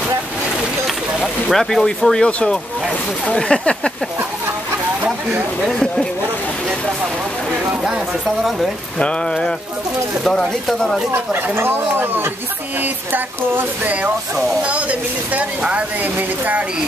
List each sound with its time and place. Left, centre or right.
1.5 s speech: centre
5.7 s speech: centre
9.0 s speech: centre
11.5 s speech: right